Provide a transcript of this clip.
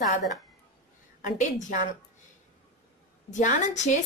సాధన అంటే ధ్యానం. ధ్యానం.